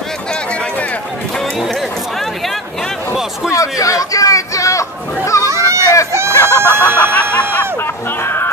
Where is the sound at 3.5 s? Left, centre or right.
Left.